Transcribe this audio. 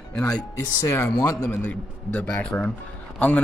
And I say I want them in the background, I'm going